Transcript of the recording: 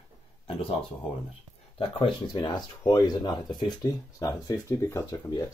And there's also a hole in it. That question has been asked, why is it not at the 50? It's not at 50 because there can be